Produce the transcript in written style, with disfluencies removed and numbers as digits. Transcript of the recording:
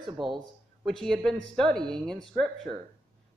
Principles which he had been studying in Scripture.